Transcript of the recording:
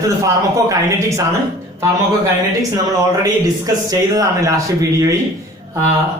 അടുത്തത് pharmaco kinetics ആണ്. Pharmaco kinetics നമ്മൾ ഓൾറെഡി ഡിസ്കസ് ചെയ്തതാണ് ലാസ്റ്റ് വീഡിയോയിൽ.